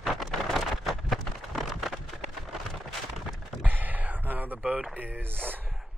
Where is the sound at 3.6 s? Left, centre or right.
Right.